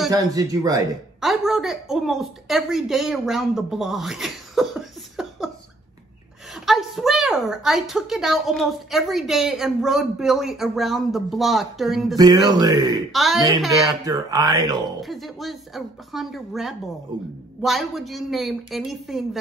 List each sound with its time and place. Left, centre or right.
0.1 s speech: centre
1.2 s a woman's voice: centre
6.5 s a woman's voice: centre
12.2 s speech: centre
13.1 s a woman's voice: centre
13.7 s speech: centre
15.0 s a woman's voice: centre
17.1 s speech: centre
17.6 s a woman's voice: centre